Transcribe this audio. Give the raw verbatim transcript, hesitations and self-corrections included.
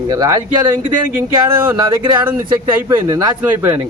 ఇంకా రాజకీయాలు ఇంక దేనికి? ఇంకేడ నా దగ్గర ఏడుంది శక్తి? అయిపోయింది, నాశనం అయిపోయాను.